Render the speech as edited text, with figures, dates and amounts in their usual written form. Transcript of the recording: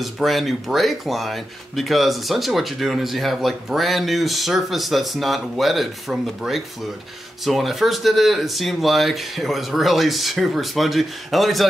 Brand new brake line, because essentially what you're doing is you have like brand new surface that's not wetted from the brake fluid. So when I first did it, it seemed like it was really super spongy. And let me tell